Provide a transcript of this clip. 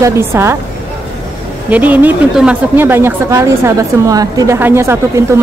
Bisa. Jadi ini pintu masuknya banyak sekali sahabat semua. Tidak hanya satu pintu.